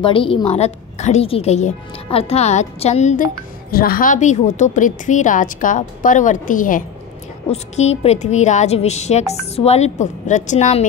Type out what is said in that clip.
बड़ी इमारत खड़ी की गई है। अर्थात चंद रहा भी हो तो पृथ्वीराज का परवर्ती है। उसकी पृथ्वीराज विषयक स्वल्प रचना में।